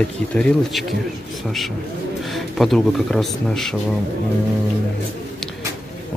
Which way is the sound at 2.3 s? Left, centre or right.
Centre.